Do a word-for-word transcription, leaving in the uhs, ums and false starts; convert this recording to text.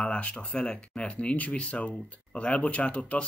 Válást a felek, mert nincs visszaút. Az elbocsátott.